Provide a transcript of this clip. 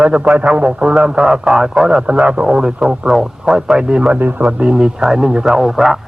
เราจะไปทางบกทางน้ำทางอากาศขออาราธนาพระองค์ได้ทรงโปรดขอให้ไปดีมาดีสวัสดีมีชัยนิ่งอยู่กลางองค์พระ